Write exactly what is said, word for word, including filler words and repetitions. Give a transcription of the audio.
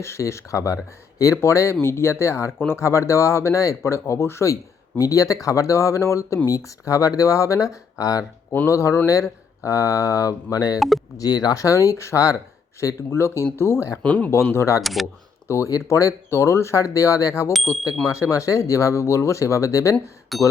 শেষ খাবার। এরপরে মিডিয়াতে আর কোনো খাবার দেওয়া হবে না। এরপরে অবশ্যই মিডিয়াতে খাবার দেওয়া হবে না বলতে মিক্সড খাবার দেওয়া হবে না, আর কোনো ধরনের মানে যে রাসায়নিক সার সেগুলো কিন্তু এখন বন্ধ রাখবো। তো এরপরে তরল সার দেওয়া দেখাবো, প্রত্যেক মাসে মাসে যেভাবে বলবো সেভাবে দেবেন।